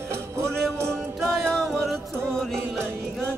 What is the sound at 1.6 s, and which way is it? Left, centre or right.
Music, centre.